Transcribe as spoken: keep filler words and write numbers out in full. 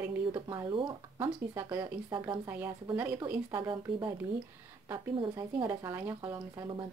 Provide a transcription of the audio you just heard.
Di YouTube malu, Mams bisa ke Instagram saya. Sebenarnya itu Instagram pribadi, tapi menurut saya sih nggak ada salahnya kalau misalnya membantu.